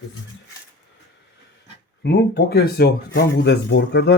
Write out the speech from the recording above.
Ну, поки все. Там буде зборка далі.